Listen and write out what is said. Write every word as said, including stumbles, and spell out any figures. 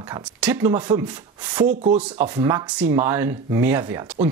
kannst. Tipp Nummer fünf. Fokus auf maximalen Mehrwert. Und